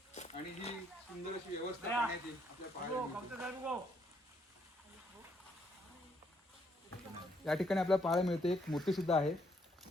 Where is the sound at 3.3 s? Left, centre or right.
Centre.